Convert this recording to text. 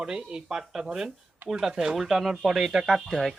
পরে এই পাটটা ধরেন উল্টাতে হয়, উল্টানোর পরে এটা কাটতে হয়।